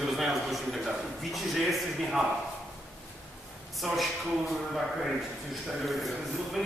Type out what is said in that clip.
Rozmawiam z gościem i tak dalej. Widzi, że jest coś nie halo. Coś kurwa kręci, coś tego i tego. To jest odpowiedni.